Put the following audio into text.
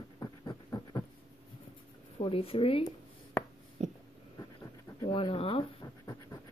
43, 1 off.